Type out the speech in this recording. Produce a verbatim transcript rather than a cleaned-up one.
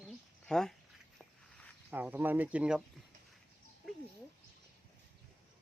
ฮะ อ้าวทำไมไม่กินครับ ไม่หิว